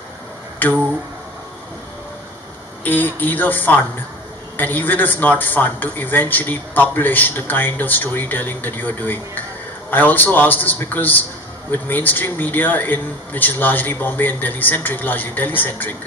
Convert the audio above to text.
to either fund, and even if not fund, to eventually publish the kind of storytelling that you are doing? I also ask this because with mainstream media, in which is largely Bombay and Delhi centric, largely Delhi centric,